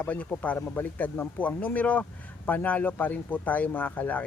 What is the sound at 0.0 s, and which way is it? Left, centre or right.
Speech, left.